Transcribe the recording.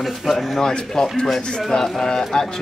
Wanted to put a nice plot twist that actually.